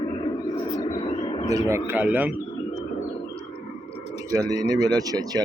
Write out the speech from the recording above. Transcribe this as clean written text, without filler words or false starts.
Dur bakalım. Güzelliğini böyle çekelim.